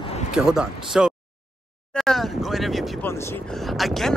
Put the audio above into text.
Okay, hold on. So, go interview people on the street. Again,